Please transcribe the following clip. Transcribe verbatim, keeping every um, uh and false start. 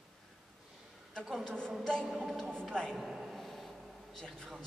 Er komt een fontein op het Hofplein, zegt Frans.